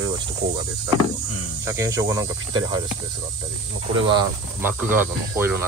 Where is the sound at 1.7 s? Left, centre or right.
Centre.